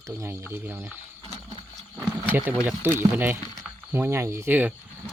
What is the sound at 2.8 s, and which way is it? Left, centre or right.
Speech, right.